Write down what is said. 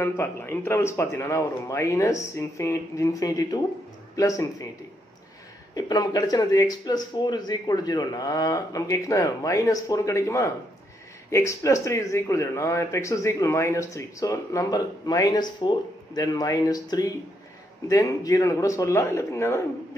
பார்க்கலாம். இன்டர்வல்ஸ் பார்த்தீங்கன்னா ஒரு minus infinity to plus infinity. இப்போ நமக்கு கிடைச்சது x plus 4 is equal ஜீரோனா நமக்கு எக்ஸ் -4 கிடைக்குமா? X plus 3 is equal ஜீரோனா இப்போ x is equal -3. So number -4 then -3 then ஜீரோன்னு கூட சொல்லலாம். இல்லை பின்னா.